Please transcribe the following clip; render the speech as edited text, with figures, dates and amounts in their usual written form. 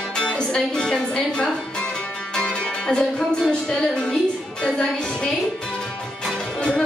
Ist eigentlich ganz einfach. Also da kommt so eine Stelle im Lied, da sage ich hey. Und immer